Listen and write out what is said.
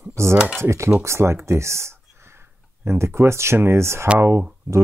That it looks like this. And the question is, how do